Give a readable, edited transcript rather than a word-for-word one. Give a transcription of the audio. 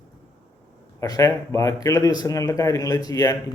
പക്ഷേ ബാക്കിയുള്ള ദിവസങ്ങളിലെ കാര്യങ്ങൾ ചെയ്യാൻ.